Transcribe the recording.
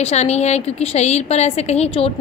परेशानी है, क्योंकि शरीर पर ऐसे कहीं चोट।